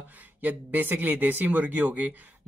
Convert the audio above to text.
या बेसिकली देसी मुर्गी होगी।